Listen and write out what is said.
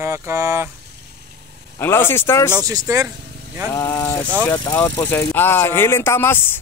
Ang Lao Sisters. Ang Lao Sister. Yan. Shout out. Shout out po sa inyo. Helen Thomas.